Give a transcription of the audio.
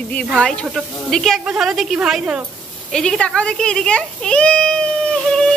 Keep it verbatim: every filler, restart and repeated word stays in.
দি ভাই ছোট, দেখি একবার ধরো, দেখি ভাই ধরো, এদিকে তাকাও দেখি, এদিকে।